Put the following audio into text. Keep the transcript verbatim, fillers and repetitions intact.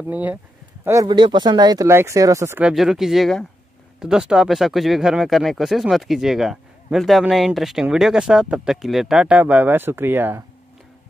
नहीं है। अगर वीडियो पसंद आई तो लाइक, शेयर और सब्सक्राइब जरूर कीजिएगा। तो दोस्तों आप ऐसा कुछ भी घर में करने की कोशिश मत कीजिएगा। मिलते हैं अपने इंटरेस्टिंग वीडियो के साथ, तब तक के लिए tata bye bye, शुक्रिया।